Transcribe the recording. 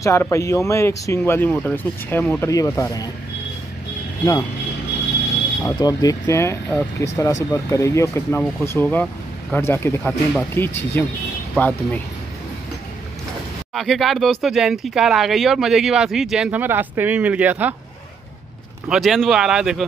4 पहियों में एक स्विंग वाली मोटर, इसमें 6 मोटर ये बता रहे हैं ना। हाँ, तो अब देखते हैं किस तरह से वर्क करेगी और कितना वो खुश होगा। घर जाके दिखाते हैं बाकी चीज़ें बाद में। आखिरकार दोस्तों जयंत की कार आ गई और मज़े की बात हुई, जयंत हमें रास्ते में ही मिल गया था। और जयंत वो आ रहा है देखो।